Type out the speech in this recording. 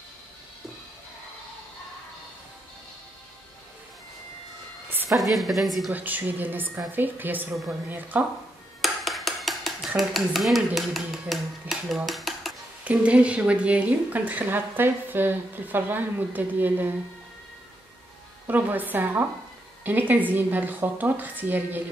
الصفار ديال البيض نزيد واحد شوية ديال نسكافيه قياس ربع معلقه، نخلط مزيان وندهن به الحلوة. كندهن الحلوة ديالي وكندخلها طيب في الفران لمدة ديال ربع ساعة. هنا كنزين بهاد الخطوط اختيارية.